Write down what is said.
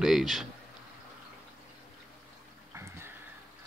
Age.